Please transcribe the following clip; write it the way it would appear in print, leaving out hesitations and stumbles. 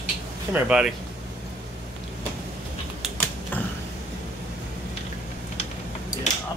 Come here, buddy. Yeah,